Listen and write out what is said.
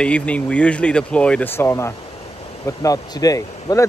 Evening we usually deploy the sauna, but not today. But let's